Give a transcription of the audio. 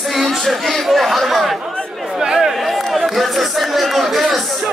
السيد شكيب وحرمة يتسلم الكاس.